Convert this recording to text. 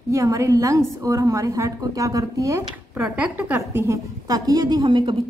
ये हमारे लंग्स और हमारे हार्ट को क्या करती है, प्रोटेक्ट करती हैं, ताकि यदि हमें कभी